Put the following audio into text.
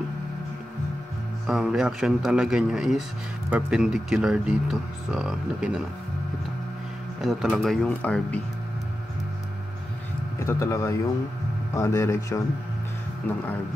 Reaction talaga niya is perpendicular dito. So, lagay na lang. Ito. Ito talaga yung RB. Ito talaga yung direction ng RB.